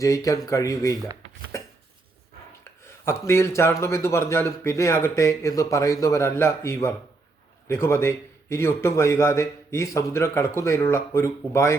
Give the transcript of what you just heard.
ജയിക്കാൻ കഴിയുകയില്ല. അഗ്നിയിൽ ചാടണമെന്ന് പറഞ്ഞാലും പിന്നെയാകട്ടെ എന്ന് പറയുന്നവരല്ല ഇവർ. രഘുപതേ, ഇനി ഒട്ടും വൈകാതെ ഈ സമുദ്രം കടക്കുന്നതിനുള്ള ഒരു ഉപായം.